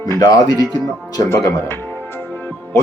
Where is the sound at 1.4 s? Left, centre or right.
Left.